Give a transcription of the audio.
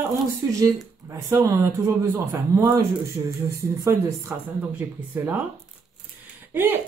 Ensuite, j'ai... Bah ça, on en a toujours besoin. Enfin, moi, je suis une fan de strass, hein, donc j'ai pris cela. Et